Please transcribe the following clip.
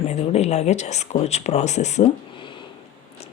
మీద కూడా ఇలాగే చేసుకోవచ్చు ప్రాసెస్.